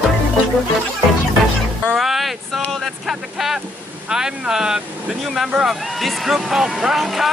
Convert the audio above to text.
Alright, so let's cap the cap. I'm the new member of this group called Brown Cow.